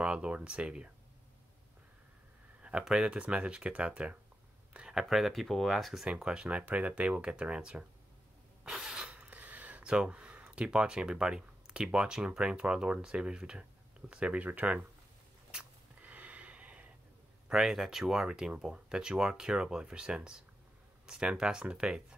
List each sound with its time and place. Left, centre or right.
0.0 s speech: centre
2.8 s speech: centre
4.7 s a sound: centre
5.0 s speech: centre
6.0 s speech: centre
8.6 s a sound: centre
9.1 s speech: right
15.5 s a sound: right
17.5 s speech: centre